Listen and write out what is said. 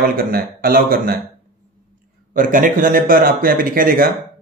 करना है, अलाउ करना है। और कनेक्ट हो जाने पर आपको यहाँ पे दिखाई देगा।